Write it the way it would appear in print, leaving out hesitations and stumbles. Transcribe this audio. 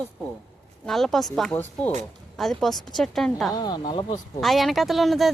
నల్ల పసుపు. పసుపు. అది పసుపు చెట్టు అంట. నల్ల పసుపు. ఆ వెనకతలు ఉన్నది.